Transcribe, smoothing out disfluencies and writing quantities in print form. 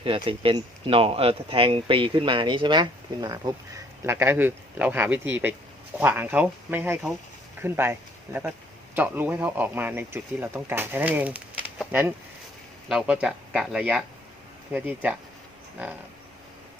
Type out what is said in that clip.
เผื่อสิเป็นหน่อแทงปลีขึ้นมานี้ใช่ไหมขึ้นมาปุ๊บหลักการคือเราหาวิธีไปขวางเขาไม่ให้เขาขึ้นไป แล้วก็เจาะรูให้เขาออกมาในจุดที่เราต้องการแค่นั้นเอง นั้น เราก็จะกะระยะ เพื่อที่จะ